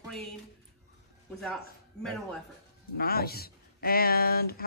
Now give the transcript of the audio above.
Clean without minimal effort. Nice. And